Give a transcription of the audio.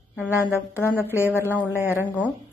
நல்லா அப்போ தான் அந்த ஃப்ளேவர்லாம் உள்ளே இறங்கும்.